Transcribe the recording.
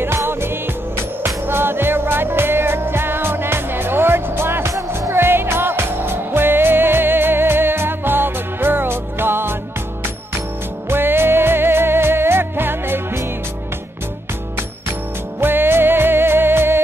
All neat. They're right there down and that orange blossom straight up. Where have all the girls gone? Where can they be? Where?